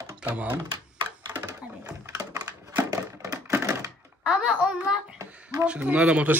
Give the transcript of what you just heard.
Tamam. Hadi. Ama onlar Şimdi bunlar da motosiklet.